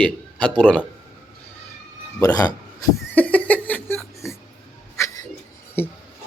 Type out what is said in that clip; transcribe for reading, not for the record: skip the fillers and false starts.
हात पुराणा. बरं, हां.